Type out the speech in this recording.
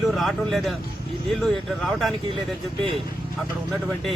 రావటం లేదా, ఈ నీళ్లు ఇటు రావటానికి లేదని చెప్పి అక్కడ ఉన్నటువంటి.